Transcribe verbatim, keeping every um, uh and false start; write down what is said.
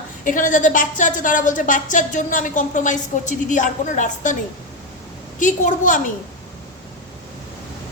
এখানে যাদের বাচ্চা আছে তারা বলছে বাচ্চার জন্য আমি কম্প্রোমাইজ করছি দিদি, আর কোনো রাস্তা নেই, কি করব আমি?